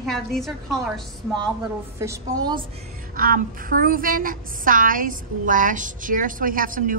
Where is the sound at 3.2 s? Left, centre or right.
Right.